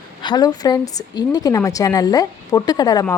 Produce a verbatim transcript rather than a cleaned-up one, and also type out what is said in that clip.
Hello friends, இன்றைக்கி நம்ம சேனலில் பொட்டுக்கடலை மாவு.